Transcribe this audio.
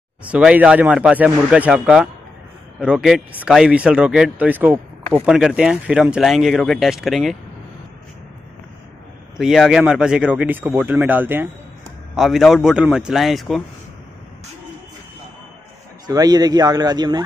So guys आज हमारे पास है मुर्गा छाप का rocket, sky whistle rocket. तो इसको ओपन करते हैं, फिर हम चलाएंगे एक रॉकेट, टेस्ट करेंगे। तो ये आ गया हमारे पास एक रॉकेट, इसको बोतल में डालते हैं। आप विदाउट बोतल मत चलाएं इसको। सो गाइस ये देखिए आग लगा दी हमने।